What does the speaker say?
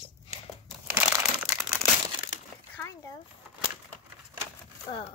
Kind of. Oh.